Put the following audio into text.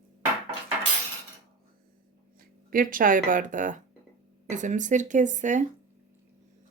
1 çay bardağı üzüm sirkesi.